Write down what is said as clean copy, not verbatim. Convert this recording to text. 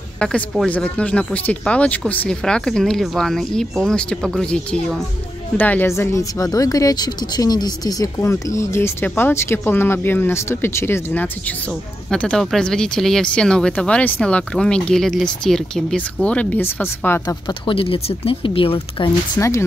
Как использовать? Нужно опустить палочку в слив раковины или ванны и полностью погрузить ее. Далее залить водой горячей в течение 10 секунд, и действие палочки в полном объеме наступит через 12 часов. От этого производителя я все новые товары сняла, кроме геля для стирки. Без хлора, без фосфатов. Подходит для цветных и белых тканей. Цена